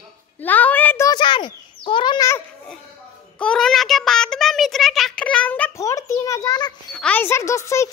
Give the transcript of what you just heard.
लाओ ये दो चार। कोरोना के बाद में हम इतने ट्रैक्टर लाऊंगे, फोर्ड 3000, आइसर 200।